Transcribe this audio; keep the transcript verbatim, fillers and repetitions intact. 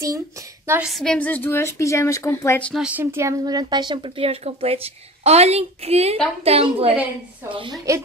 Sim, nós recebemos as duas pijamas completos. Nós sempre tivemos uma grande paixão por pijamas completos. Olhem que Está um Tumblr. Grande só, não é? Eu.